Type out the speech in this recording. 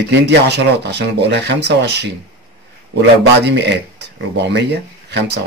الاتنين دي عشرات عشان أنا بقولها 25، والأربعة دي مئات، 425.